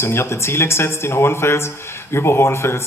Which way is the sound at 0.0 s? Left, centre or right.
Left.